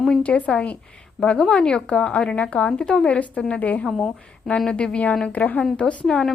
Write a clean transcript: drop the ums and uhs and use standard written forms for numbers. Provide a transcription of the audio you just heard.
ముంచేశాయి. భగవాన్ యొక్క అరుణ కాంతితో మెరుస్తున్న దేహము నన్ను దివ్యానుగ్రహంతో స్నానం.